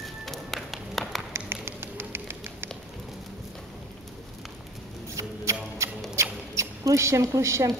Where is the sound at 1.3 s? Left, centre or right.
Right.